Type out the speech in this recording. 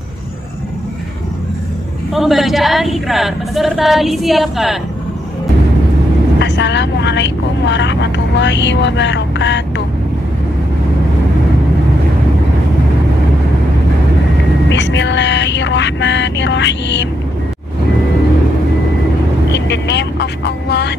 Pembacaan ikrar peserta disiapkan. Assalamualaikum warahmatullahi wabarakatuh. Bismillahirrahmanirrahim. In the name of Allah,